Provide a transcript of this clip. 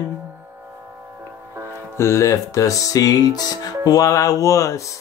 Left the seeds while I was